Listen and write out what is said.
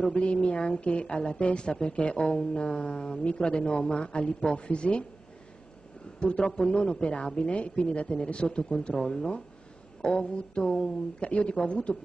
Problemi anche alla testa perché ho un microadenoma all'ipofisi, purtroppo non operabile, quindi da tenere sotto controllo. Ho avuto io dico ho avuto.